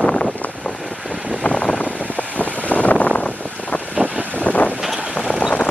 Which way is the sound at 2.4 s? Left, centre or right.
Left.